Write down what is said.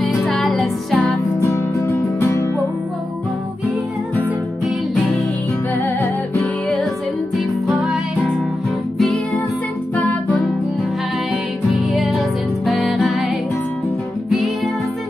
Alles schafft. Wow, wow, wow, wir sind die Liebe, wir sind die Freude, wir sind Verbundenheit, wir sind bereit. Wir sind